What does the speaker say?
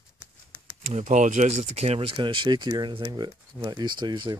I apologize if the camera's kind of shaky or anything, but I'm not used to usually